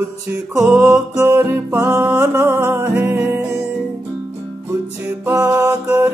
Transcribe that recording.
कुछ खो कर पाना है, कुछ पाकर।